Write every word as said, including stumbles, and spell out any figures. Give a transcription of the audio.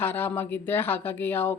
ಆರಾಮಾಗಿದ್ದೆ. ಹಾಗಾಗಿ ಯಾವ.